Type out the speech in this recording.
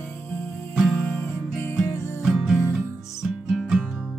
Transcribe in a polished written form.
Baby, you're the best.